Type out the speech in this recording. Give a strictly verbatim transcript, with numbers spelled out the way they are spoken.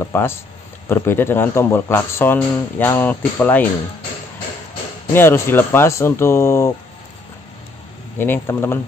Lepas, berbeda dengan tombol klakson yang tipe lain. Ini harus dilepas untuk ini teman-teman.